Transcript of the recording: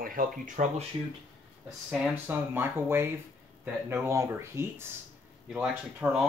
To help you troubleshoot a Samsung microwave that no longer heats. It'll actually turn on.